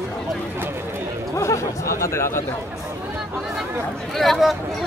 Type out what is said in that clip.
아가들 아가들.